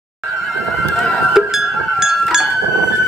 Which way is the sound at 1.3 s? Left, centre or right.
Centre.